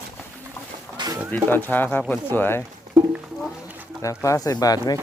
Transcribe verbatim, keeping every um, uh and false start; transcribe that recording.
สวัสดีตอนเช้าครับคนสวย นางฟ้าใส่บาตรไหม